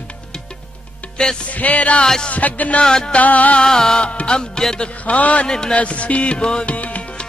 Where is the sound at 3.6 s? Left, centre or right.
Centre.